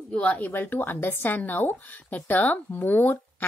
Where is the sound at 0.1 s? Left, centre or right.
Centre.